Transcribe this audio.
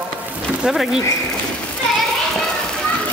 Dobra, git.